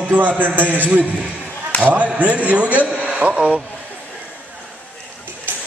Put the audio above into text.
Go out there and dance with you. All right, ready? Here we go. Uh-oh.